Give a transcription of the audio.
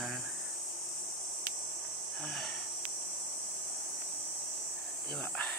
では。